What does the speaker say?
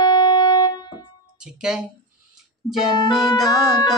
ठीक है। जन्मदाता।